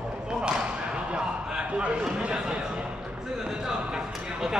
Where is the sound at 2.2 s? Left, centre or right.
Right.